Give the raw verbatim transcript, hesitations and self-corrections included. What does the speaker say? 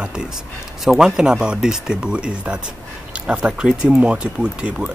Is. So one thing about this table is that after creating multiple table.